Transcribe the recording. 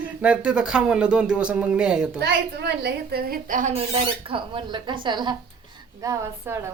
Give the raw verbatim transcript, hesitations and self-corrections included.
नाही तिथं खा म्हणलं दोन दिवस आणि मग न्याय येतो. जायचं म्हणलं इथं इथं आणून डायरेक्ट खाऊ म्हणलं, कशाला गावात सोडा.